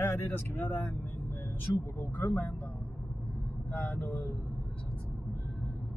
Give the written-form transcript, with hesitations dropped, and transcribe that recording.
Der er det, der skal være. Der er en super god købmand, og der er noget altså,